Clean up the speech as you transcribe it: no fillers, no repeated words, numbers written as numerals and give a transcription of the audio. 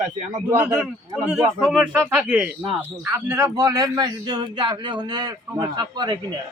কোনো যদি সমস্যা থাকে না। আপনারা বলেন, মানুষ যে আসলে ওখানে সমস্যা করে কিনা।